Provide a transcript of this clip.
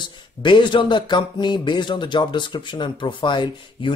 Based on the company, based on the job description and profile, you